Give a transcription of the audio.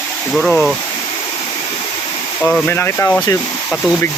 Siguro, oh, may nakita ko kasi patubig.